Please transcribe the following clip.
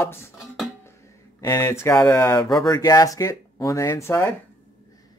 And it's got a rubber gasket on the inside.